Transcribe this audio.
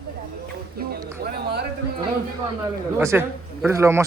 പക്ഷേ ഒരു സ്ലോ.